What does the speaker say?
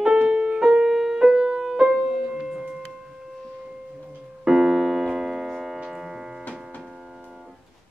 (no speech)